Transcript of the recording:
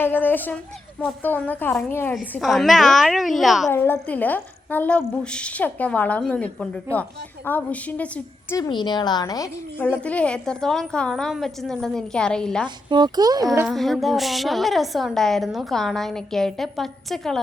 ഏകദേശം മൊത്തം ഒന്ന് കറങ്ങി അടിച്ച് അമ്മ, ആഴമില്ല. വെള്ളത്തിൽ നല്ല ബുഷൊക്കെ വളർന്ന് നിൽപ്പുണ്ട് കേട്ടോ. ആ ബുഷിന്റെ ചുറ്റും മീനുകളാണ്. വെള്ളത്തിൽ എത്രത്തോളം കാണാൻ പറ്റുന്നുണ്ടെന്ന് എനിക്കറിയില്ല. നോക്ക്, ഇവിടെ എന്താ പറയുക, നല്ല രസമുണ്ടായിരുന്നു കാണാനൊക്കെ ആയിട്ട്. പച്ച കളർ.